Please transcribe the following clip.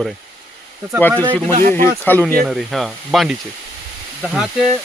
त्याचा फायदा एक म्हणजे हे खालून येणार आहे, हा बांडीचे. 10 ते.